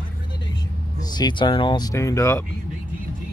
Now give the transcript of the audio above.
Seats aren't all stained up.